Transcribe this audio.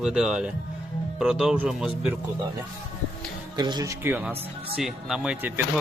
В ідеалі. Продовжуємо збірку далі. Кришечки у нас всі намиті, підготовлені.